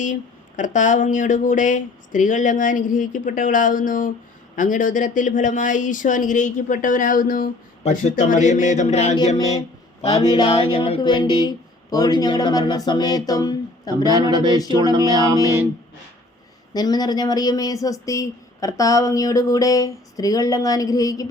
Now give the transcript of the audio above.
കർത്താവ് അങ്ങയുടെ കൂടെ, സ്ത്രീകളിൽ അങ്ങ് അനുഗ്രഹിക്കപ്പെട്ടവളാവുന്നു. അങ്ങയുടെ ഉദരത്തിൻ ഫലമായി ഈശോ അനുഗ്രഹിക്കപ്പെട്ടവനാവുന്നു. പരിശുദ്ധ മറിയമേ തമ്പുരാന്റെ അമ്മേ, പാപികളായ ഞങ്ങൾക്ക് വേണ്ടി ഇപ്പോഴും ഞങ്ങളുടെ മരണസമയത്തും തമ്പുരാനോട് അപേക്ഷിച്ചുകൊള്ളണമേ. ആമേൻ. നന്മ നിറഞ്ഞ മറിയമേ സ്വസ്തി, കർത്താവ് അങ്ങയോടുകൂടെ, സ്ത്രീകളിൽ അങ്ങ് അനുഗ്രഹിക്കപ്പെട്ട.